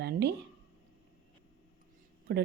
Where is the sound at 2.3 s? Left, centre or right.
Right.